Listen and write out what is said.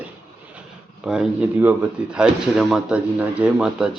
ભાઈ, અહીંયા દીવાબત્તી થાય છે માતાજીના. જય માતાજી.